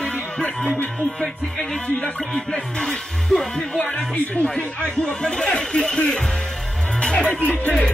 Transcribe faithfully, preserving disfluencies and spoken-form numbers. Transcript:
He blessed me with authentic energy, that's what he blessed me with. Grew up in White, that's E fourteen, I grew up as an S D K. S D K.